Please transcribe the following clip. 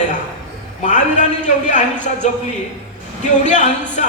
महावीरांनी जेवढी अहिंसा जपली तेवढी अहिंसा.